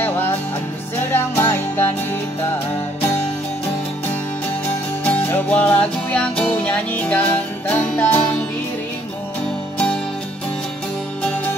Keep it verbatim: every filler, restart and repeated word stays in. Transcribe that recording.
Lewat, aku sedang mainkan gitar. Sebuah lagu yang ku nyanyikan tentang dirimu.